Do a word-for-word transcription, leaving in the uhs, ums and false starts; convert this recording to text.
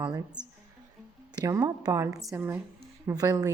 Трьома пальцями. Великий.